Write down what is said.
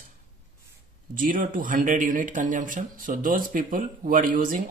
0 to 100 unit consumption. So those people who are using